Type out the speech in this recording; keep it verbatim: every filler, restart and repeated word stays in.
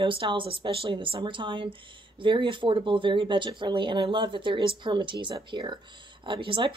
Styles, especially in the summertime. Very affordable, very budget friendly, and I love that there is Permatease up here uh, because I